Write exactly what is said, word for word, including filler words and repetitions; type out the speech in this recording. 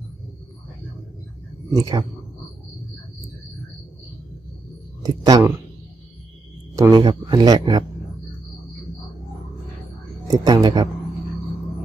นี่ครับ ติดตั้ง ตรงนี้ครับ อันแรกครับ ติดตั้งเลยครับ